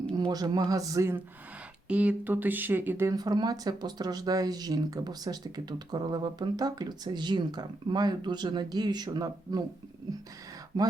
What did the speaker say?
Може, магазин. І тут ще іде інформація, постраждає жінка, бо все ж таки тут королева Пентаклів — це жінка. Маю дуже надію, що вона, ну, маю.